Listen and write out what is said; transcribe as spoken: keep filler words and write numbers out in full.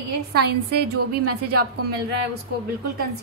ये साइन से जो भी मैसेज आपको मिल रहा है उसको बिल्कुल कंसीडर।